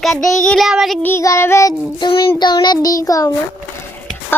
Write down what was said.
কাটতে গেলে আবার কি করবে তুমি তোমরা দি কম।